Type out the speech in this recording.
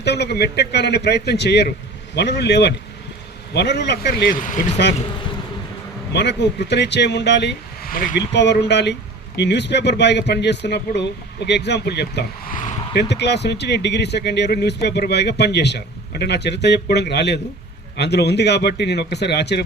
జీవితంలో ఒక మెట్టెక్కాలనే ప్రయత్నం చేయరు, వనరులు లేవని. వనరులు అక్కర్లేదు. కొన్నిసార్లు మనకు కృతనిశ్చయం ఉండాలి, మనకు will power ఉండాలి. ఈ న్యూస్ పేపర్ బాయ్గా పనిచేస్తున్నప్పుడు ఒక ఎగ్జాంపుల్ చెప్తాను. 10th class నుంచి నేను degree second year news paper బాయ్గా పనిచేశాను. అంటే నా చరిత్ర చెప్పుకోవడానికి రాలేదు, అందులో ఉంది కాబట్టి నేను ఒక్కసారి ఆశ్చర్య.